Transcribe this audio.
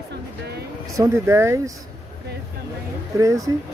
São de 10. São de 10. 13 também. 13.